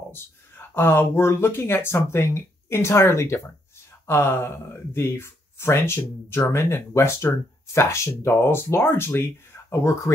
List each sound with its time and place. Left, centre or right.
0.1 s speech: left